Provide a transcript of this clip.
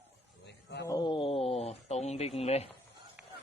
โอ้ ตรงดิ่งเลย